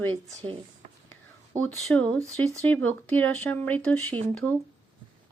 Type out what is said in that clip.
রয়েছে। উৎস শ্রী শ্রী ভক্তিরসামৃত সিন্ধু।